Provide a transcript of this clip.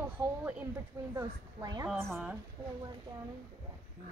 Hole in between those plants. And I went down into it.